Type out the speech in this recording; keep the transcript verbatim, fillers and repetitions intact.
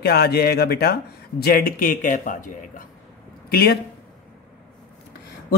क्या आ जाएगा बेटा, जेड के कैप आ जाएगा। क्लियर।